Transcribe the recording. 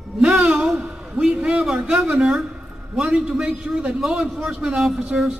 Now we have our governor wanting to make sure that law enforcement officers